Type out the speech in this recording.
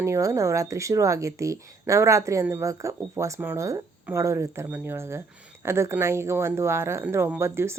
ಮನೆಯೊಳಗೆ ನವರಾತ್ರಿ ಶುರು ಆಗೈತಿ. ನವರಾತ್ರಿ ಅಂದ ಬಳಿಕ ಉಪವಾಸ ಮಾಡೋರು ಇರ್ತಾರೆ ಮನೆಯೊಳಗೆ. ಅದಕ್ಕೆ ನಾ ಈಗ ಒಂದು ವಾರ ಅಂದ್ರೆ 9 ದಿವ್ಸ.